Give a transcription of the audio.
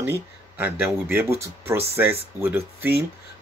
And then we'll be able to process with the theme.